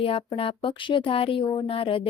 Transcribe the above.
આપણા પક્ષધારીઓના હૃદય.